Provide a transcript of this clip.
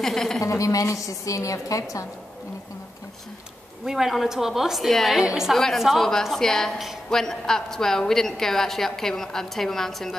And have you managed to see any of Cape Town? Anything of Cape Town? We went on a tour bus, didn't we? We went on a tour bus, yeah. Went up, well, we didn't go actually up Table Mountain, but